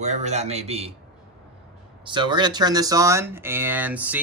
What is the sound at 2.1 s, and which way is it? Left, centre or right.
Speech, centre.